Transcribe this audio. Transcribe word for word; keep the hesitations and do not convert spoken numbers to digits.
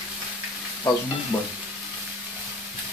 Faz muito bem.